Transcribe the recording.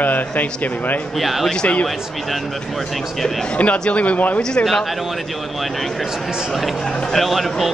Thanksgiving, right? Would you say Yeah, I like my wines to be done before Thanksgiving. And not dealing with wine? Would you say? I don't want to deal with wine during Christmas. Like, I don't want to pull.